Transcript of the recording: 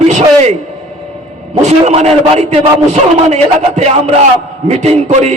বিষয়ে মুসলমানের বাড়িতে বা মুসলমান এলাকাতে আমরা মিটিং করি।